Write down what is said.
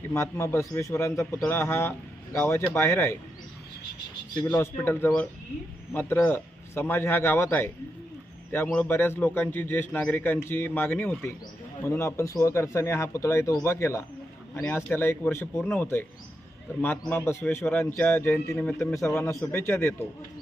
की महात्मा बसवेश्वरांचा पुतळा हा गावाच्या बाहेर आहे, सिव्हिल हॉस्पिटलजवळ, मात्र समाज हा गावात आहे. त्यामुळं बऱ्याच लोकांची, ज्येष्ठ नागरिकांची मागणी होती, म्हणून आपण स्वखर्चाने हा पुतळा इथं उभा केला आणि आज त्याला एक वर्ष पूर्ण होतं आहे. तर महात्मा बसवेश्वरांच्या जयंतीनिमित्त मी सर्वांना शुभेच्छा देतो.